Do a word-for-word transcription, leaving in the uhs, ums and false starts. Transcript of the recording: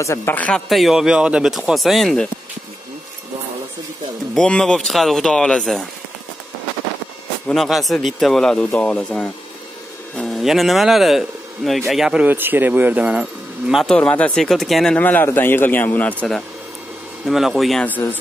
Bir hafta yo bu yoqda bitib qolsa endi. Xudo xolasa bitadi. Bomba bo'lib chiqadi, xudo xolasa. Bunaqasi bitta bo'ladi, xudo xolasa mana. Yana nimalari gapirib o'tish kerak bu yerda mana. Motor, mototsikl yana nimalaridan yig'ilgan bu narsalar? Nimalar qo'ygansiz?